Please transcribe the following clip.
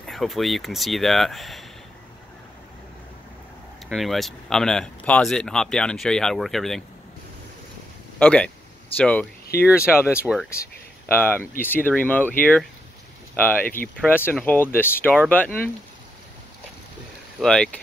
Hopefully you can see that. Anyways, I'm gonna pause it and hop down and show you how to work everything. Okay, so here's how this works. You see the remote here? If you press and hold the star button, like